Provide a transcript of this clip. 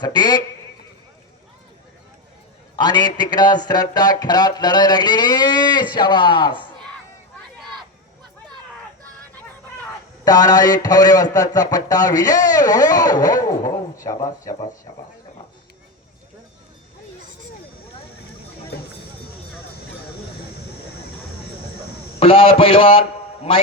साठी आणि तिकडं श्रद्धा खरात लढाई लागली. शाबास. तानाजी ठवरे वस्तादचा पट्टा विजय. हो हो हो, शाबास शाबास शाबास शाबास. लाल पैलवान.